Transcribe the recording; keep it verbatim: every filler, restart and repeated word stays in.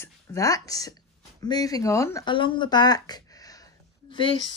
That. Moving on along the back, this.